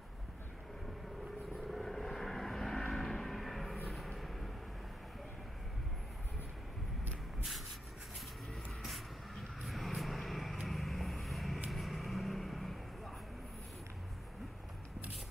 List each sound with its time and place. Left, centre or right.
1.6 s vehicle: centre
9.3 s vehicle: centre